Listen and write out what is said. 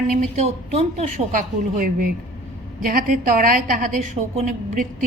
নিমিত্তে অত্যন্ত শোকাকুল হইবে, যাহাতে তরায় তাহাদের শোকনিবৃত্তি।